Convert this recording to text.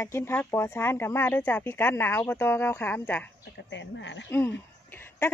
กินผักปลอดสารก็มาเด้อจ้า พิกัดหน้า อบต. เก่าขามจ้ะ ตั๊กแตนมานะ ตั๊ก